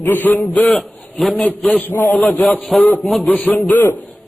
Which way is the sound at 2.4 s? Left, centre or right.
Centre.